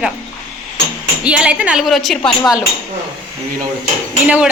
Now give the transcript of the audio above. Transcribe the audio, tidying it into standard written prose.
ఇవాళ అయితే నలుగురు వచ్చిర్రు పని వాళ్ళు. ఈయన కూడా.